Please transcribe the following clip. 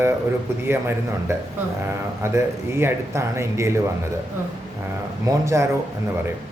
ഒരു പുതിയ മരുന്നുണ്ട്. അത് ഈ അടുത്താണ് ഇന്ത്യയിൽ വന്നത്. മോൺജാരോ എന്ന് പറയും.